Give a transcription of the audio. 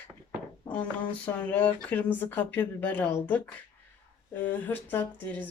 Ondan sonra kırmızı kapya biber aldık. Hırtlak deriz.